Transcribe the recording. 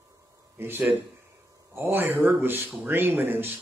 He said, all I heard was screaming and